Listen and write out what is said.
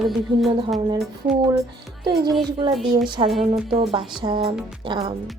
বিভিন্ন ধরনের ফুল। তো এই জিনিসগুলো দিয়ে সাধারণত বাসা।